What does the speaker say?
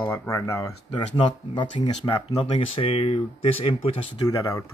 Right now, there's nothing is mapped, nothing is say this input has to do that output.